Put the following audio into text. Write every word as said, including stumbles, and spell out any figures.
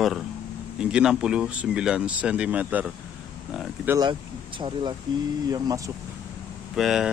Tinggi enam puluh sembilan sentimeter. Nah, kita lagi cari lagi yang masuk.